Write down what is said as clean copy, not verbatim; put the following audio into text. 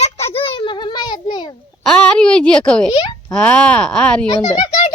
આ રહ્યું હજી એક હવે. હા, આ રહ્યું અંદર.